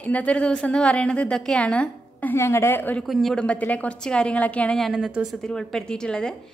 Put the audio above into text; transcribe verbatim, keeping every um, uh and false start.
ഇന്നത്തെ ഒരു ദിവസം എന്ന് പറയുന്നത് ഇതൊക്കെയാണ്. ഞങ്ങളുടെ ഒരു കുഞ്ഞു കുടുംബത്തിലെ കുറച്ച് കാര്യങ്ങളൊക്കെയാണ് ഞാൻ ഇന്നത്തെ ദിവസത്തിൽ ഉൾപ്പെടുത്തിയിട്ടുള്ളത്.